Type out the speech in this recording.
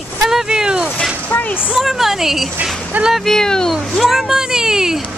I love you. Price. More money. I love you. More money.